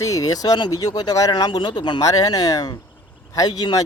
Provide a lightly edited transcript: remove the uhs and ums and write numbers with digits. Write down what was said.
વેચવાનું બીજું કોઈ તો કારણ લાંબુ નહોતું, પણ મારે છે ને 5Gમાં.